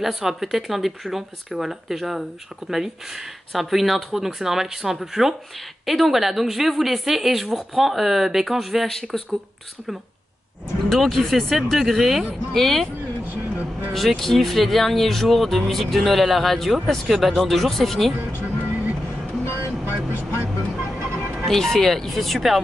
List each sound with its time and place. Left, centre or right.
0.0 s speech: centre
10.9 s speech: centre
12.5 s speech: centre
13.9 s speech: centre
18.4 s music: right
19.5 s vehicle: right
20.8 s music: right
21.5 s speech: centre